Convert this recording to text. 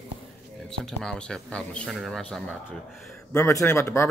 And sometimes I always have problems turning it around, so I'm about to remember telling you about the barber.